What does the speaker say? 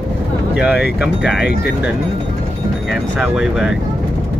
Chơi cắm trại trên đỉnh, ngày hôm sau quay về.